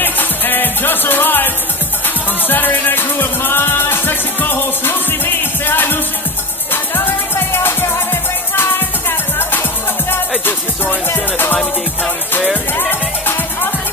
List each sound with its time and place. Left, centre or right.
0.0 s music: left
9.4 s music: left
13.3 s music: left